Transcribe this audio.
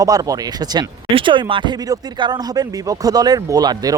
সবার পরে এসেছেন। নিশ্চয়ই মাঠে বিরক্তির কারণ হবেন বিপক্ষ দলের বোলারদেরও।